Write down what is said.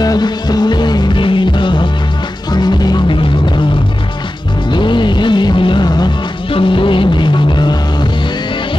خليني هنا، خليني هنا، خليني هنا، خليني هنا.